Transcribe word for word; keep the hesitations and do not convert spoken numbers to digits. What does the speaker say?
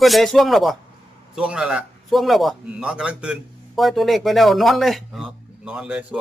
เป็นไดช่วงแล้วบ่ ช่วงแล้วล่ะ ช่วงแล้วบ่ อืมนอนกำลังตื่น ปล่อยตัวเลขไปแล้วนอนเลย เนาะนอนเลยสวง